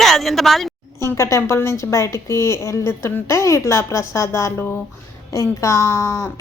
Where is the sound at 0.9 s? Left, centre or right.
Left.